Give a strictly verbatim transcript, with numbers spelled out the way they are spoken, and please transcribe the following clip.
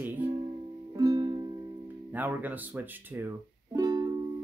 Now we're gonna switch to